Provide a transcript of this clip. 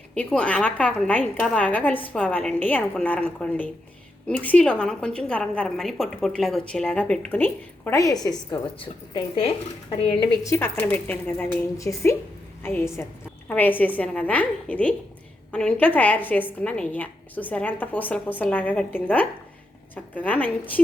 మీకు అలా కాకుండా ఇంకా బాగా కలిసిపోవాలండి అనుకున్నారనుకోండి, మిక్సీలో మనం కొంచెం గరం గరం అని పొట్టు పొట్టులాగా వచ్చేలాగా పెట్టుకుని కూడా వేసేసుకోవచ్చు. ఇప్పుడైతే మరి ఎండుమిర్చి పక్కన పెట్టాను కదా, వేయించేసి అవి వేసేస్తాను. అవి వేసేసాను కదా. ఇది మనం ఇంట్లో తయారు చేసుకున్న నెయ్యి. చూసారా ఎంత పూసలు పూసలాగా కట్టిందో, చక్కగా మంచి.